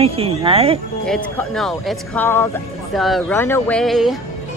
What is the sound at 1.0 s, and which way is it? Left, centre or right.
Speech, centre.